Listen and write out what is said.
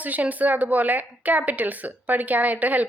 Positions അതുപോലെ Capitals പഠിക്കാനായിട്ട് help.